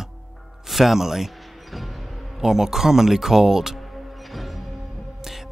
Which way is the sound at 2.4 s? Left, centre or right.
Centre.